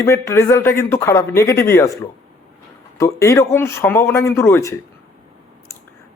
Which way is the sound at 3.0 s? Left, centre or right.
Centre.